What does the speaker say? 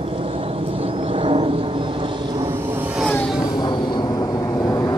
(no speech)